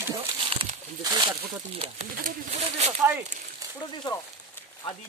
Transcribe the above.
Photo తీయరా. Photo తీసుకో Sai, photo తీసుకో. అది.